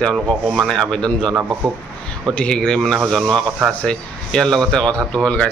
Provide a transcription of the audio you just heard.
তেওঁলোককো মানে আবেদন জনাব, খুব অতি শীঘ্ৰেই মানে জনোৱা কথা আছে। ইয়াৰ লগতে কথাটো হ'ল।